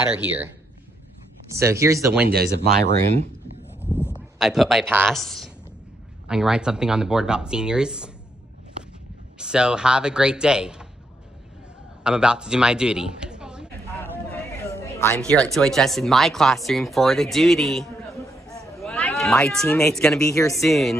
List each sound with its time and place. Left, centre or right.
0.1 s speech: centre
1.6 s speech: centre
2.2 s speech: right
3.8 s speech: centre
9.4 s speech: centre
12.0 s a man's voice: centre
14.3 s a sound: centre
15.5 s speech: centre